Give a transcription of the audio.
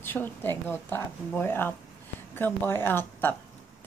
Yo tengo, voy a.